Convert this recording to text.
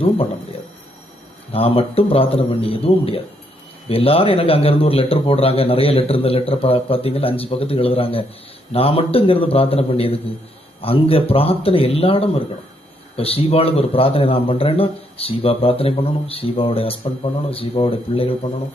எதுவும் பண்ண முடியாது. நான் மட்டும் பிரார்த்தனை பண்ணி எதுவும் முடியாது. இப்ப எல்லாரும் எனக்கு அங்கிருந்து ஒரு லெட்டர் போடுறாங்க, நிறைய லெட்டர். இந்த லெட்டர் பார்த்தீங்கன்னா 5 பக்கத்துக்கு எழுதுறாங்க. நான் மட்டும் இங்கிருந்து பிரார்த்தனை பண்ணி எதுக்கு? அங்க பிரார்த்தனை எல்லா இடமும் இருக்கணும். இப்ப ஷீபாளுக்கு ஒரு பிரார்த்தனை நான் பண்றேன்னா ஷீபா பிரார்த்தனை பண்ணணும், ஷீபாவோட ஹஸ்பண்ட் பண்ணணும், ஷீபாவோட பிள்ளைகள் பண்ணணும்.